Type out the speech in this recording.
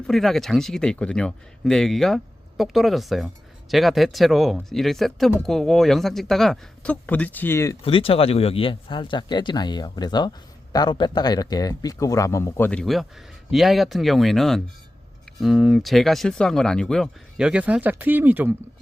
프릴하게 장식이 돼 있거든요. 근데 여기가 똑 떨어졌어요. 제가 대체로 이렇게 세트 묶고 영상 찍다가 툭 부딪혀 가지고 여기에 살짝 깨진 아이예요. 그래서 따로 뺐다가 이렇게 B급으로 한번 묶어드리고요. 이 아이 같은 경우에는 제가 실수한 건 아니고요. 여기에 살짝 트임이 좀